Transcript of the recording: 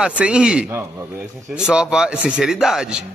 Sem rir. Não, o bagulho é sinceridade. Só vai. Sinceridade.